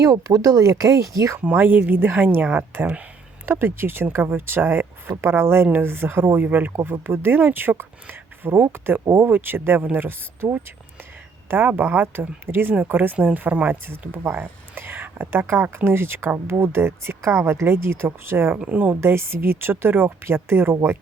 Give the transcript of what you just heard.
І опудало, яке їх має відганяти. Тобто дівчинка вивчає паралельно з грою в ляльковий будиночок фрукти, овочі, де вони ростуть, та багато різної корисної інформації здобуває. Така книжечка буде цікава для діток вже, ну, десь від 4-5 років.